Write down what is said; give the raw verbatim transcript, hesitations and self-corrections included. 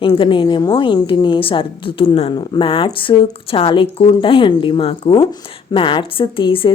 ఇంకా నేనేమో ఇంటిని సర్దుతున్నాను. మ్యాట్స్ చాలా ఎక్కువ ఉంటాయండి మాకు. మ్యాట్స్ తీసే.